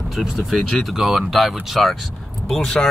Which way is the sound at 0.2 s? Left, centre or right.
Centre.